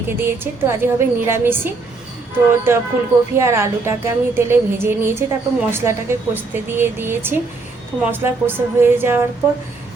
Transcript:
রেখে দিয়েছি। তো আজকে হবে নিরামিষই। তো ফুলকপি আর আলুটাকে আমি তেলে ভেজে নিয়েছি, তারপর মশলাটাকে কষতে দিয়ে দিয়েছি। তো মশলা কষে হয়ে যাওয়ার পর